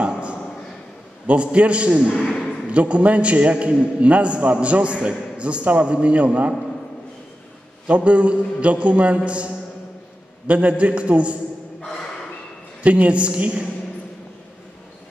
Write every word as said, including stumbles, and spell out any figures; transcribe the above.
Bo w pierwszym dokumencie, jakim nazwa Brzostek została wymieniona, to był dokument Benedyktów Tynieckich.